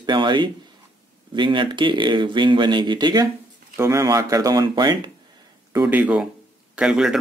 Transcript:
पे हमारी विंग नट की विंग बनेगी, ठीक है। तो मैं मार्क करता हूँ 1.2D को कैलकुलेटर।